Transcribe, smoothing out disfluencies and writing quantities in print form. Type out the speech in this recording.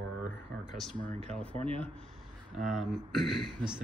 Our customer in California. This